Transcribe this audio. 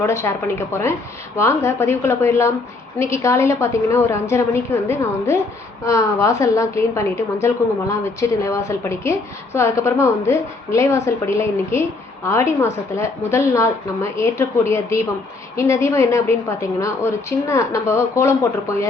Share பண்ணிக்க போகிறேன். வாங்க பதிவுக்குள்ளே போயிடலாம். இன்றைக்கி காலையில் பார்த்தீங்கன்னா ஒரு 5:30 மணிக்கு வந்து நான் வந்து வாசல்லாம் க்ளீன் பண்ணிவிட்டு மஞ்சள் குங்குமம்லாம் வச்சுட்டு நிலைவாசல் படிக்கு. ஸோ அதுக்கப்புறமா வந்து நிலைவாசல் படியில் இன்றைக்கி ஆடி மாதத்தில் முதல் நாள் நம்ம ஏற்றக்கூடிய தீபம். இந்த தீபம் என்ன அப்படின்னு பார்த்தீங்கன்னா, ஒரு சின்ன நம்ம கோலம் போட்டிருப்போம்.